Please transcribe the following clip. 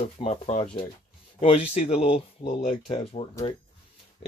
Of my project. Anyways, you see the little leg tabs work great.